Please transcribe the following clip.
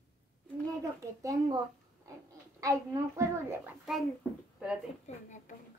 Mira lo que tengo. Ay, no puedo levantarlo. Espérate. Me pongo.